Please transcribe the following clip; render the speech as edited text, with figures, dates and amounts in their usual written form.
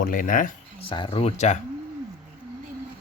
เลยนะ สายรูดจ้ะ